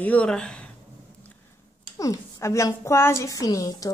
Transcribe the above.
Allora, abbiamo quasi finito.